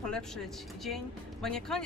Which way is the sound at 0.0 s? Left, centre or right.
Centre.